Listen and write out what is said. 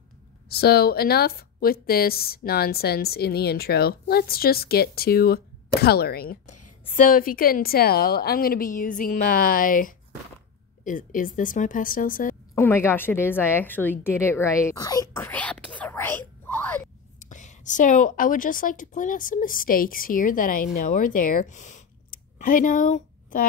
So enough with this nonsense in the intro. Let's just get to coloring. So if you couldn't tell, I'm going to be using my... Is this my pastel set? Oh my gosh, it is. I actually did it right. I grabbed the right one. So I would just like to point out some mistakes here that I know are there. I know that